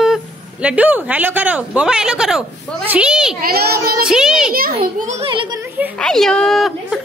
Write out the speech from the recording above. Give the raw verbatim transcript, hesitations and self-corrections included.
Laddu hello करो, Boba hello करो। छी छी हेलो।